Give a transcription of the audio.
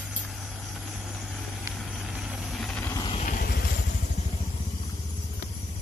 (no speech)